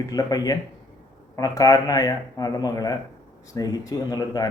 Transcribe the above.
വീട്ടിലെ പയ്യൻ പണക്കാരനായ ആളുടെ മകളെ സ്നേഹിച്ചു എന്നുള്ളൊരു കാരണം.